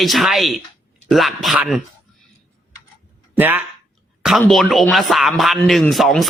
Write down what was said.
ใช่หลักพัน นะ ข้างบนองค์ละ3,000 1 2